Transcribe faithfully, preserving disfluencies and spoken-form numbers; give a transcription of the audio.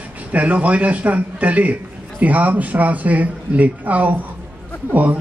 Der Reuterstand, der lebt. Die Hafenstraße lebt auch. Und